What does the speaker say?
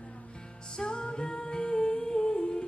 So believe.